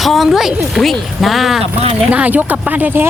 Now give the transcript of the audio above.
ทองด้วย อุ้ยน่า กลับบ้านแล้ว นายกกลับบ้านแท้